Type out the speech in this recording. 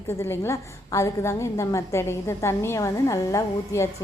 இருக்குது இல்லைங்களா, அதுக்கு தாங்க இந்த மெத்தடு. இது தண்ணியை வந்து நல்லா ஊற்றியாச்சு.